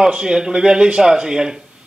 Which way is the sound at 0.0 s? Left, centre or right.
Centre.